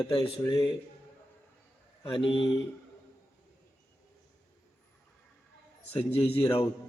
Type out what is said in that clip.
ताई सुळे आणि संजयजी राऊत.